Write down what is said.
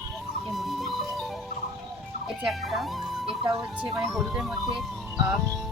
এমন এটা একটা, এটা হচ্ছে মানে হলুদের মধ্যে।